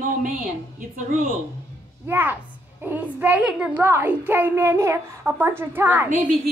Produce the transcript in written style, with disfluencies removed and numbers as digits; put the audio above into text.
No man. It's a rule. Yes. And he's breaking the law. He came in here a bunch of times. Maybe he.